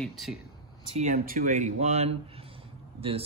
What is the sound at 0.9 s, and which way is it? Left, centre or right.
Speech, right.